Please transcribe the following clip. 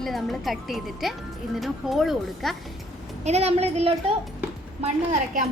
നമ്മൾ കട്ട് ചെയ്തിട്ട് ഇതിന് ഹോൾ കൊടുക്കുക. ഇനി നമ്മൾ ഇതിലോട്ട് മണ്ണ് നിറയ്ക്കാൻ.